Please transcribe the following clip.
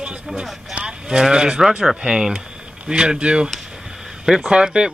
Yeah, these rugs are a pain. What you got to do? We have carpet.